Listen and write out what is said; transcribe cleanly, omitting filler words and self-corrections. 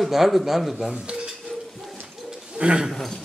ད་ལ་ད་ལ་ད།